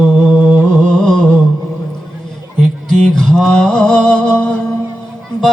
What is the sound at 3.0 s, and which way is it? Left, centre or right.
Mantra, centre.